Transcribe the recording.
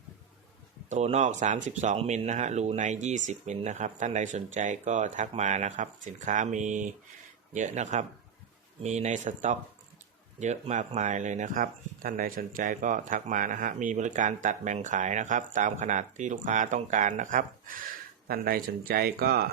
ตัวนอก 32 มิลนะฮะรูใน 20 มิลนะครับ ท่านใดสนใจก็ทักมานะครับ สินค้ามี เยอะนะครับ มีในสต็อก เยอะมากมายเลยนะครับ ท่านใดสนใจก็ทักมานะฮะ มีบริการตัดแบ่งขายนะครับ ตามขนาดที่ลูกค้าต้องการนะครับ ท่านใดสนใจก็